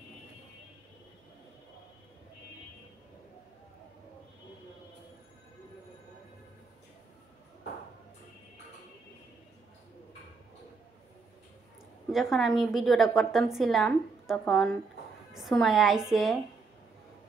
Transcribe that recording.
যখন আমি ভিডিওটা করতাম ছিলাম তখন সুমাইয়া আইছে।